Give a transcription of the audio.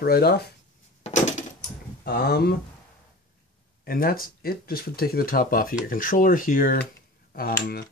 Right off. And that's it just for taking the top off. You get your controller here.